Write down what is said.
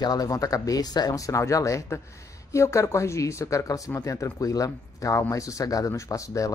Ela levanta a cabeça, é um sinal de alerta. E eu quero corrigir isso, eu quero que ela se mantenha tranquila, calma e sossegada no espaço dela.